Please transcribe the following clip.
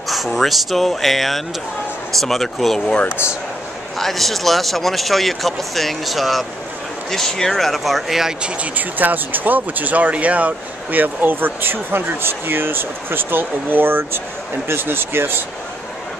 Crystal and some other cool awards. Hi, this is Les. I want to show you a couple things. This year, out of our AITG 2012, which is already out, we have over 200 SKUs of crystal awards and business gifts.